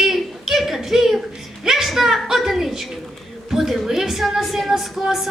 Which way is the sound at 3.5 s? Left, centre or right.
Centre.